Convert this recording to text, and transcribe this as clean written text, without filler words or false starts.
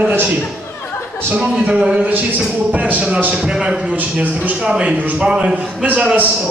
Телеглядачі, шановні телеглядачі, це було перше наше пряме включення з дружками і дружбами. Ми зараз.